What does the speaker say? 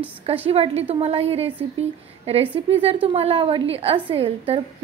कशी वाटली तुम्हाला ही रेसिपी? रेसिपी जर तुम्हाला आवडली असेल तर.